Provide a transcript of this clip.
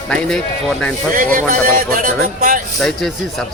9849541447. దయచేసి.